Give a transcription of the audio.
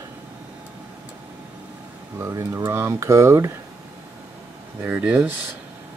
Load in the ROM code. There it is.